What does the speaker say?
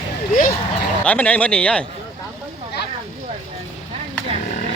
หลายปานใดหมดนี่ยาย